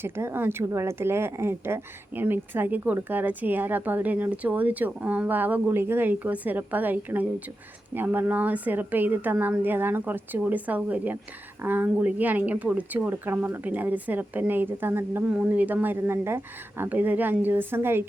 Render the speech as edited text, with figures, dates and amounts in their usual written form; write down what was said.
ചൂടുവെള്ളത്തിൽ ഇട്ട് ഇങ്ങനെ മിക്സാക്കി കൊടുക്കാറ് ചെയ്യാറ്. അപ്പോൾ അവരെന്നോട് ചോദിച്ചു, വാവ ഗുളിക കഴിക്കുമോ സിറപ്പാണ് കഴിക്കണമെന്ന് ചോദിച്ചു. ഞാൻ പറഞ്ഞു സിറപ്പ് എഴുതി തന്നാൽ മതി, അതാണ് കുറച്ചുകൂടി സൗകര്യം, ഗുളികയാണെങ്കിൽ പൊടിച്ച് കൊടുക്കണം പറഞ്ഞു. പിന്നെ അവർ സിറപ്പ് തന്നെ എഴുതി തന്നിട്ടുണ്ട്. 3 വീതം മരുന്നുണ്ട്. അപ്പോൾ ഇതൊരു 5 ദിവസം കഴിക്കും.